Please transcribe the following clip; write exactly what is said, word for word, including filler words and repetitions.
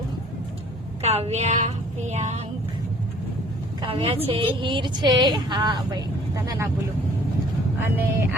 કાવ્યા, પ્રિયાંક, કાવ્યા છે, હીર છે. હા ભાઈ, તને ના ભૂલું. અને.